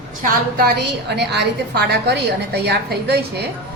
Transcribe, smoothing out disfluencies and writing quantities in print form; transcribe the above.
છાલ ઉતારી અને આ રીતે ફાડા કરી અને તૈયાર થઈ ગઈ છે.